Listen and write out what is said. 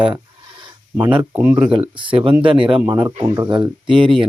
மணற்குன்றுகள், சிவந்த நிற மணற்குன்றுகள். தேரி.